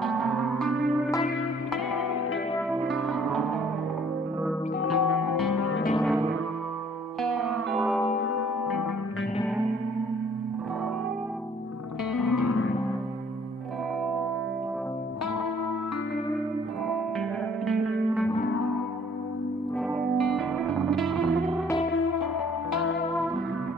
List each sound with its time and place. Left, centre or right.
0.0 s music: centre
2.7 s music: centre
4.7 s music: left
5.0 s music: left
7.2 s music: centre
12.1 s music: left
20.2 s music: centre
22.2 s music: left